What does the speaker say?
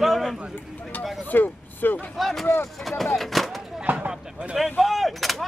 Two, two. Stand by!